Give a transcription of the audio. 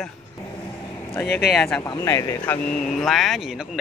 Đối với cái sản phẩm này thì thân lá gì nó cũng